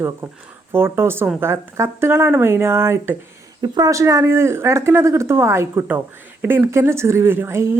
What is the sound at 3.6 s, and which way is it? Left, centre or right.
Speech, right.